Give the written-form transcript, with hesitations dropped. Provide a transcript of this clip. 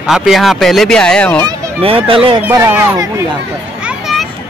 आप यहाँ पहले भी आए हो? मैं पहले एक बार आया हूँ यहाँ पर।